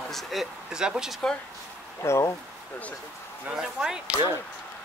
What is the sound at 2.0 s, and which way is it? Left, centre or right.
Speech, left.